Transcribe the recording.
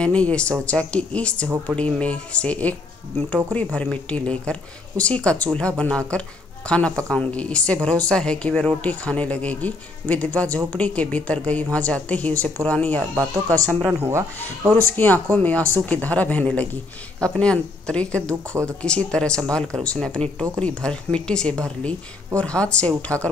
मैंने ये सोचा कि इस झोपड़ी में से एक टोकरी भर मिट्टी लेकर उसी का चूल्हा बनाकर खाना पकाऊंगी। इससे भरोसा है कि वह रोटी खाने लगेगी। विधवा झोपड़ी के भीतर गई। वहां जाते ही उसे पुरानी बातों का स्मरण हुआ और उसकी आंखों में आंसू की धारा बहने लगी। अपने आंतरिक दुख को किसी तरह संभाल कर उसने अपनी टोकरी भर मिट्टी से भर ली और हाथ से उठाकर।